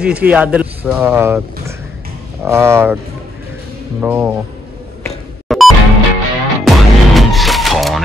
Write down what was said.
चीज की याद। 7 8 9।